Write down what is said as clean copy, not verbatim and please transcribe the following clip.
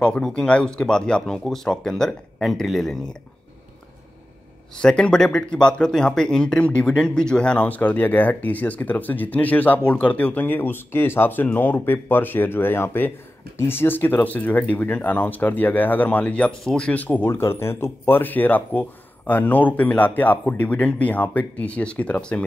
Profit booking आए उसके बाद ही आप लोगों को स्टॉक के अंदर एंट्री ले लेनी है। सेकंड बड़े अपडेट की बात करें तो यहाँ पे इंटरिम डिविडेंड भी जो है अनाउंस कर दिया गया है टीसीएस की तरफ से। जितने शेयर्स आप होल्ड करते होंगे उसके हिसाब से 9 रुपये पर शेयर जो है यहाँ पे टीसीएस की तरफ से जो है डिविडेंड अनाउंस कर दिया गया है। अगर मान लीजिए आप 100 शेयर्स को होल्ड करते हैं तो पर शेयर आपको 9 रुपये मिला के आपको डिविडेंड भी यहाँ पे टीसीएस की तरफ से।